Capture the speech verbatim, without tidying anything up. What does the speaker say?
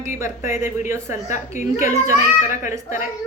ಬರ್ತಾ ಇದೆ ವಿಡಿಯೋಸ್ ಅಂತ. ಇನ್ನು ಕೆಲವು ಜನ ಈ ಥರ ಕಳಿಸ್ತಾರೆ.